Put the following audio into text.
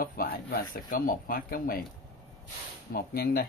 Vải và sẽ có một khóa kéo miệng, một ngăn đây.